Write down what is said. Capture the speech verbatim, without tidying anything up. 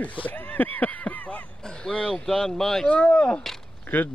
Well done, mate. Oh. Good.